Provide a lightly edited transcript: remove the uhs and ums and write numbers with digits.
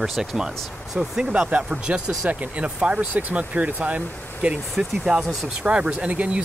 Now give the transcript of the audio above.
Or 6 months. So think about that for just a second. In a 5 or 6 month period of time, getting 50,000 subscribers, and again,